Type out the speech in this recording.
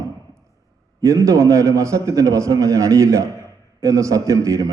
എന്ത് വന്നാലും അസത്യത്തിന്റെ വസ്ത്രങ്ങൾ ഞാൻ അണിയില്ല എന്ന് സത്യം തീരുമാനിച്ചു.